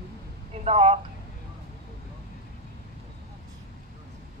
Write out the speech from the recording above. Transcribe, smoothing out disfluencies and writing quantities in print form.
In the arc.